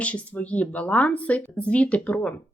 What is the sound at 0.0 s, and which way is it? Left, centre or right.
Speech, left.